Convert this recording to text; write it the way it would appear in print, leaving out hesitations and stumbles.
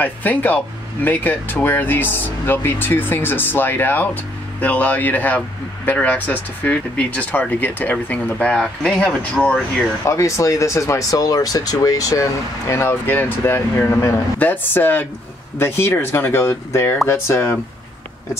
I think I'll make it to where there'll be two things that slide out that allow you to have better access to food. It'd be just hard to get to everything in the back. I may have a drawer here. Obviously, this is my solar situation, and I'll get into that here in a minute. That's the heater is going to go there. It's